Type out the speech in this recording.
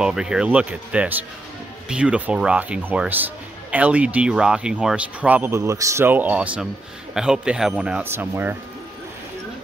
Over here, look at this beautiful rocking horse. LED rocking horse, probably looks so awesome. I hope they have one out somewhere.